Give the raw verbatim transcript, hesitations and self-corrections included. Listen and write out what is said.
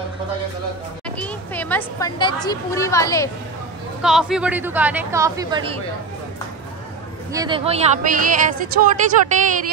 की फेमस पंडित जी पूरी वाले, काफी बड़ी दुकान है, काफी बड़ी। ये देखो यहाँ पे ये ऐसे छोटे छोटे एरिया।